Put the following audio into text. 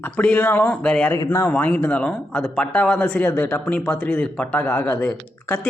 அப்படி இல்லைனாலும் வேறு யாருக்கிட்டனா வாங்கிட்டு இருந்தாலும் அது பட்டாவாக இருந்தாலும் சரி, அது டப்புனி பார்த்துட்டு இது பட்டாக ஆகாது, கத்தி.